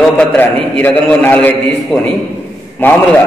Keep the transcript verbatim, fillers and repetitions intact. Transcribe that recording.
పత్రాన్ని ఈ రకంగా నాలుగైదు తీసుకొని మామూలుగా.